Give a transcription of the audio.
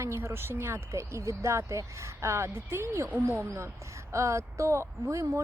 Грошенятка і віддати дитині умовно, то ви можете.